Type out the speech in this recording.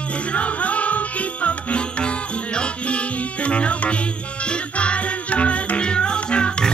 Is an old hokey pokey. The Okefenokee is the pride and joy of the dear old South.